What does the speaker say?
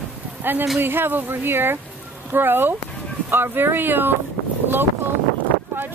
And then we have over here, Grow, our very own local project.